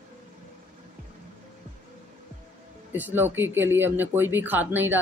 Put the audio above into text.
इस लौकी के लिए हमने कोई भी खाद नहीं डाली।